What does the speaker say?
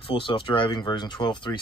Full self-driving version 12.3.